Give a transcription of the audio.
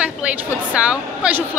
Fair Play de futsal. Hoje o